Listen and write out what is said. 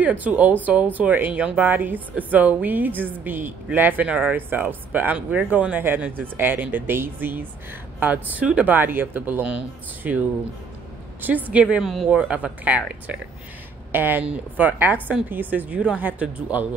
We are two old souls who are in young bodies, so we just be laughing at ourselves. But we're going ahead and just adding the daisies to the body of the balloon to just give it more of a character. And for accent pieces, you don't have to do a